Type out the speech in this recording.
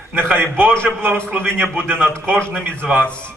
Нехай Боже благословення буде над кожним із вас.